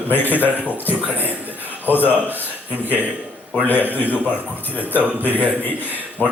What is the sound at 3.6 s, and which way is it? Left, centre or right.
Speech, left.